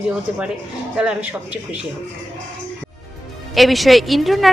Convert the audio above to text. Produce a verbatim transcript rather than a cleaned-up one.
হতে পারে, তাহলে আমি সবচেয়ে খুশি হব। এ বিষয়ে ইন্দ্রনারায়ণ।